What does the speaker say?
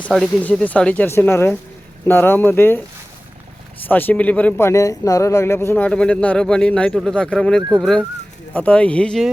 350 ते 450 नारळ. नारळामध्ये 600 मिलीपर्यंत पाणी आहे. नारळ लागल्यापासून 8 महिन्यात नारळ पाणी नाही तुटलं तर 11 महिन्यात खोबरं. आता ही जी.